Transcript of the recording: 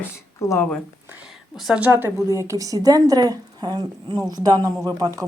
Лави. Саджати буду, як і всі дендри, ну, в даному випадку.